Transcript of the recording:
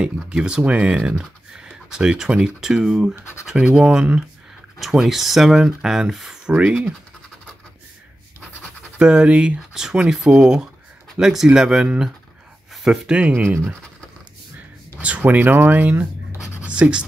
Give us a win. So 22, 21, 27 and 3, 30, 24, legs 11, 15, 29, 16.